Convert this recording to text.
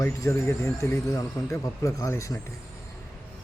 బయట జరిగేది ఏం తెలియదు అనుకుంటే పప్పులో కాలేసినట్టే.